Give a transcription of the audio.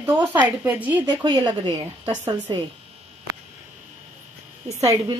दो साइड पे जी देखो ये लग रहे हैं टसल से, इस साइड भी।